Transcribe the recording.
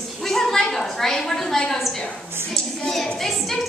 We had Legos, right? And what do Legos do? They stick.